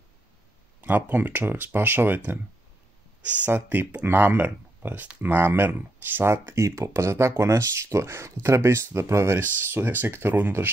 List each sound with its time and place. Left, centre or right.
0.7 s speech: right
3.4 s speech: right
6.3 s speech: right